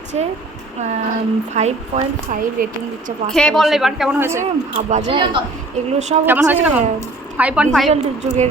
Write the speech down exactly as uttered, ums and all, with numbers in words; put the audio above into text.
হচ্ছে five point five rating দিচ্ছে। খেয়ে বল এবার কেমন হয়েছে? মানে ভাবা যায়, এগুলো সব কেমন হয়েছে? কেমন? Five point five. Digital যুগের।